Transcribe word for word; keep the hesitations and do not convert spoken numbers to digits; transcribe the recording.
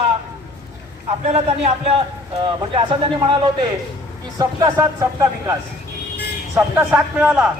आपल्याला त्यांनी आपल्या अं, म्हणजे असं त्यांनी म्हणाले होते की सबका साथ सबका विकास, सबका साथ मिळाला.